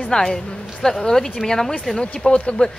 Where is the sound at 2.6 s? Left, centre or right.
Left.